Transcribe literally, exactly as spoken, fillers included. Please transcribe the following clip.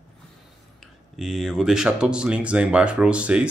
E eu vou deixar todos os links aí embaixo para vocês.